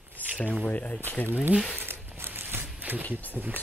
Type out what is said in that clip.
Same way I came in, to keep things.